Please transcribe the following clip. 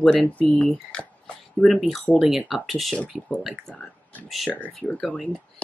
You wouldn't be holding it up to show people like that, I'm sure, if you were going